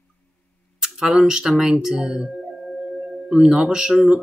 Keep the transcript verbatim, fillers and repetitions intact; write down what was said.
Fala-nos também de novas.